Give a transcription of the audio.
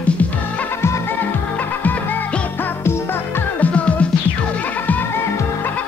Hip hop, bebop on the floor.